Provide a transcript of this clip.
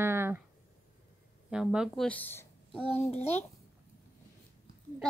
Yang bagus. Yang jelek.